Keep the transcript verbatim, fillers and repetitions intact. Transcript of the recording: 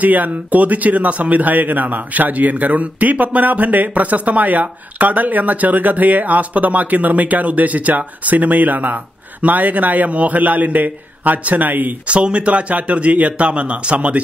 ചെയ്യാൻ കൊതിച്ചിരുന്ന സംവിധായകനാണ് Shaji N Karun. T പത്മനാഭന്റെ പ്രശസ്തമായ കടൽ എന്ന ചെറുകഥയെ ആസ്പദമാക്കി നിർമ്മിക്കാൻ ഉദ്ദേശിച്ച സിനിമയിലാണ് നായകനായ മോഹൻലാലിന്റെ അച്ഛനായി സൗമിത്ര ചാറ്റർജി എത്താമെന്ന് സമ്മതിച്ചത്.